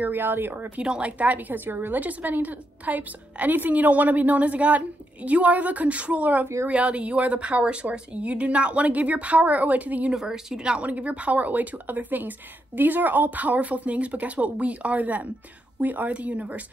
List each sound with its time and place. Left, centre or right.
0.0 s a woman's voice: right
10.1 s a woman's voice: centre